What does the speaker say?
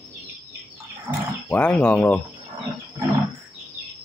Quá ngon luôn.